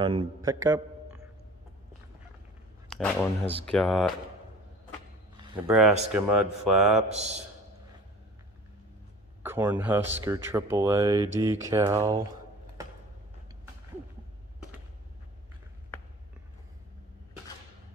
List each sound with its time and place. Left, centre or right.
0.0 s a man's voice: centre
2.9 s speech: centre
5.7 s speech: centre
7.0 s speech: centre
9.4 s speech: centre